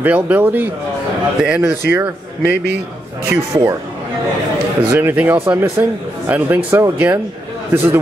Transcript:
Availability, the end of this year, maybe Q4. Is there anything else I'm missing? I don't think so. Again, this is the